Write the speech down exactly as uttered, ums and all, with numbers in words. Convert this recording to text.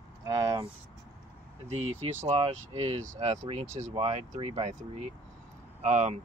Um, the fuselage is uh, three inches wide, three by three. Um,